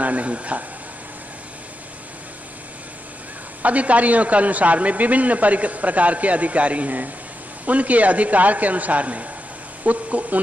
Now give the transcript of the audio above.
नहीं था। अधिकारियों के अनुसार में विभिन्न प्रकार के अधिकारी हैं, उनके अधिकार के अनुसार में।